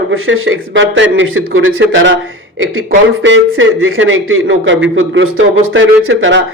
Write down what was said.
সর্বশেষ এক্স বার্তায় নিশ্চিত করেছে তারা একটি কল পেয়েছে যেখানে একটি নৌকা বিপদগ্রস্ত অবস্থায় রয়েছে। তারা